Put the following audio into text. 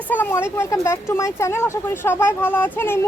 আসসালামু আলাইকুম, welcome back to my channel. আশা করি সবাই ভালো আছেন। এই